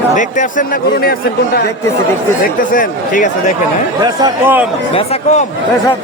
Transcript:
দেখতে আসছেন না গরু নিয়ে আসছেন, কোনটা? দেখতেছি, দেখতেছি। দেখতেছেন, ঠিক আছে, দেখেন। হ্যাঁ, বেচা কম। বেচা কম। বেচা।